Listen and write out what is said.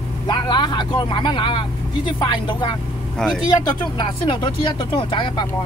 揦揦下個慢慢揦啊，呢支快唔到㗎。呢支一個鐘嗱，先留到支一個鐘頭賺100萬。